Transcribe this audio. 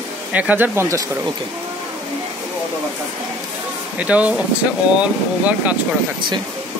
1050 করে। ওকে, এটাও হচ্ছে অল ওভার কাজ করা থাকছে।